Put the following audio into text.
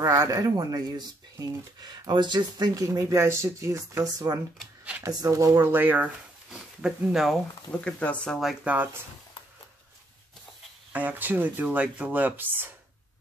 Red. I don't want to use pink. I was just thinking maybe I should use this one as the lower layer. But no, look at this. I like that. I actually do like the lips.